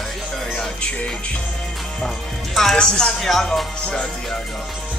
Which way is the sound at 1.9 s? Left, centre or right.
Centre.